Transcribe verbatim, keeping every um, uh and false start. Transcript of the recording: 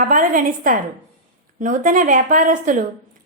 లాభాలు గణిస్తారు. నూతన వ్యాపారస్తులు.